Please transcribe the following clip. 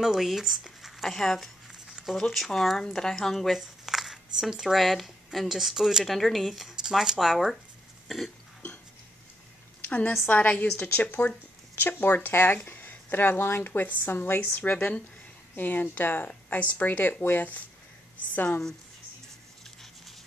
The leaves, I have a little charm that I hung with some thread and just glued it underneath my flower. On this side I used a chipboard tag that I lined with some lace ribbon, and I sprayed it with some